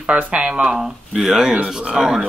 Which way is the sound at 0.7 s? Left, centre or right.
Centre.